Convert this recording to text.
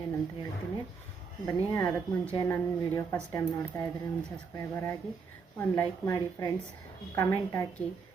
ಏನಂತ ಹೇಳ್ತೀನಿ ಬನ್ನಿ. ಅದಕ್ಕೆ ಮುಂಚೆ ನನ್ನ video first time ನೋಡ್ತಾ ಇದ್ದರೆ ಒಂದು ಸಬ್ಸ್ಕ್ರೈಬರ್ ಆಗಿ, ಒಂದು ಲೈಕ್ ಮಾಡಿ ಫ್ರೆಂಡ್ಸ್, ಕಮೆಂಟ್ ಹಾಕಿ.